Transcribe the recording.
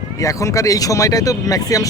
এখনকার এই সময়টাই তো ম্যাক্সিমাম।